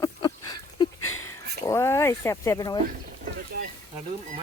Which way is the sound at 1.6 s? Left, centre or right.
Centre.